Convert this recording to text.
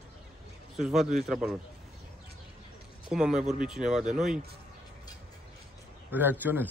Să-și vadă de treaba lor. Cum a mai vorbit cineva de noi? Reacționez.